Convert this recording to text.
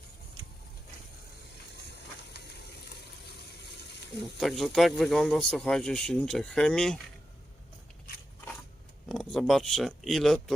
Także tak wygląda, słuchajcie, silniczek Hemi. No, zobaczcie, ile tu.